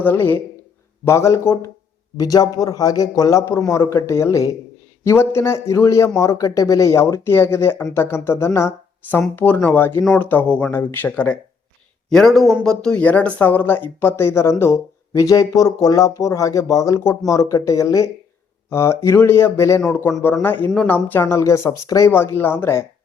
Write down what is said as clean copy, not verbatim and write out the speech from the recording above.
ಬಾಗಲಕೋಟ್, ಬಿಜಾಪುರ್ ಹಾಗೆ ಕೊಲ್ಲಾಪುರ ಮಾರುಕಟ್ಟೆಯಲ್ಲಿ ಇವತ್ತಿನ ಈರುಳ್ಳಿಯ ಮಾರುಕಟ್ಟೆ ಬೆಲೆ ಯಾವ ರೀತಿಯಾಗಿದೆ ಅಂತಕ್ಕಂಥದ್ದನ್ನು ಸಂಪೂರ್ಣವಾಗಿ ನೋಡ್ತಾ ಹೋಗೋಣ ವೀಕ್ಷಕರೇ. 2/9/2025ರಂದು ವಿಜಯಪುರ, ಕೊಲ್ಲಾಪುರ್ ಹಾಗೆ ಬಾಗಲಕೋಟ್ ಮಾರುಕಟ್ಟೆಯಲ್ಲಿ ಈರುಳ್ಳಿಯ ಬೆಲೆ ನೋಡ್ಕೊಂಡು ಬರೋಣ. ಇನ್ನು ನಮ್ಮ ಚಾನಲ್ಗೆ ಸಬ್ಸ್ಕ್ರೈಬ್ ಆಗಿಲ್ಲ ಅಂದರೆ